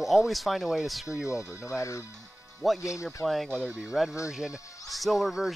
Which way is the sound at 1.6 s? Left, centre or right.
Left.